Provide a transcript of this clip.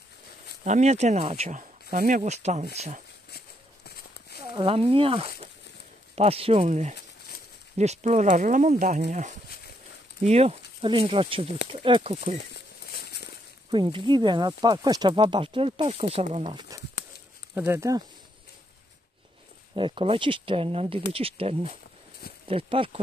La mia tenacia, la mia costanza, la mia passione di esplorare la montagna, io rintraccio tutto. Ecco qui. Quindi chi viene al parco, questa fa parte del parco San Leonardo. Vedete? Ecco la cisterna, antica cisterna del parco.